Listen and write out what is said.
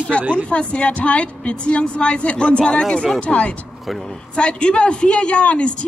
Unversehrtheit bzw. unserer Gesundheit. Seit über 4 Jahren ist